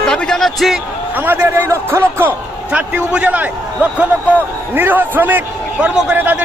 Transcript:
দাবি জানাচ্ছি, আমাদের এই লক্ষ লক্ষ 4টি উপজেলায় লক্ষ লক্ষ নিরীহ শ্রমিক কর্ম করে তাদের।